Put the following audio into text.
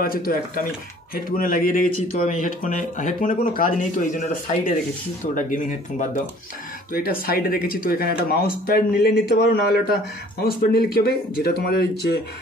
আছে। তো একটা আমি হেডফোনে লাগিয়ে রেখেছি। তো আমি হেডফোনে কোনো কাজ নেই, তো এই জন্য এটা সাইডে রেখেছি। তো ওটা গেমিং হেডফোন বাদ দাও। তো এটা সাইডে রেখেছি। তো এখানে একটা মাউস প্যাড নিলে নিতে পারো, নাহলে একটা মাউস প্যাড নিলে কী হবে, যেটা তোমাদের যে